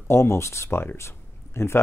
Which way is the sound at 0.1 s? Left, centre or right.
Left.